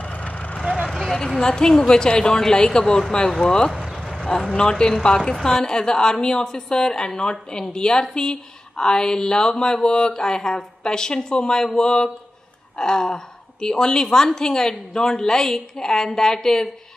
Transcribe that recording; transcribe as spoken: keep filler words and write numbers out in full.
There is nothing which I don't like about my work, uh, not in Pakistan as an army officer and not in D R C. I love my work. I have passion for my work. Uh, the only one thing I don't like, and that is